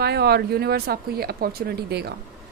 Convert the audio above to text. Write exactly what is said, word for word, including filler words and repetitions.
और यूनिवर्स आपको ये अपॉर्चुनिटी देगा।